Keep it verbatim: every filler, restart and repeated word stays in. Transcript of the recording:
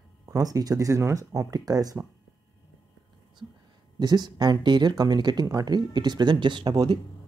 Cross each other. This is known as optic chiasma. So this is anterior communicating artery. It is present just above the